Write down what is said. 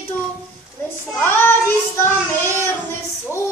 Лиш радість та мир несуть.